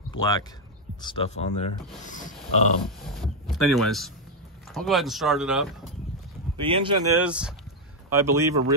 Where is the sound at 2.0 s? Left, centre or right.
Left.